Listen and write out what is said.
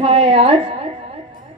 है आज।